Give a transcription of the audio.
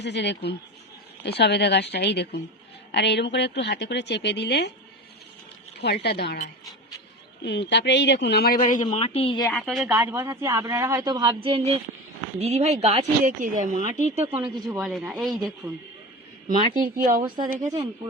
এসেছে দেখুন এই সবেদা গাছটা, এই দেখুন। আর এরকম করে একটু হাতে করে চেপে দিলে ফলটা দাঁড়ায়। তারপরে এই দেখুন আমার এবারে এই যে মাটি, যে এত যে গাছ বসাচ্ছি, আপনারা হয়তো ভাবছেন যে দিদিভাই গাছই দেখিয়ে যায়, মাটির তো কোনো কিছু বলে না। এই দেখুন মাটির কি অবস্থা দেখেছেন পুরো।